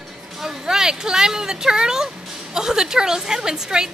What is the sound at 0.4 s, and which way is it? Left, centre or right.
A woman's voice, centre.